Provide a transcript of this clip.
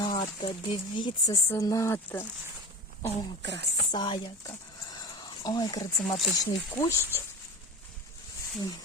Соната, дивіться, соната. О, краса яка. Ой, харизматичний кущ.